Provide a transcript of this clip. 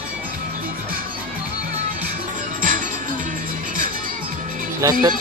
Like that.